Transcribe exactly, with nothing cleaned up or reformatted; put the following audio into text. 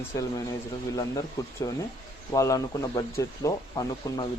Manager వీళ్ళందరూ కూర్చొని వాళ్ళు అనుకున్న బడ్జెట్లో అనుకున్న.